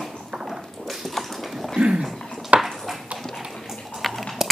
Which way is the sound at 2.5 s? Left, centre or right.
Right.